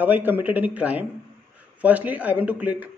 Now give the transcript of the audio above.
Have I committed any crime? Firstly, I want to